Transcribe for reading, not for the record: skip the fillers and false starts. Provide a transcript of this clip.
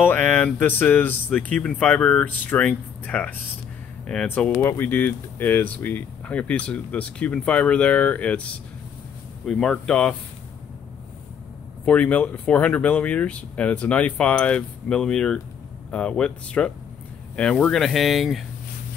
And this is the Cuben fiber strength test. And so what we did is we hung a piece of this Cuben fiber there. We marked off 400 millimeters, and it's a 95 millimeter width strip. And we're gonna hang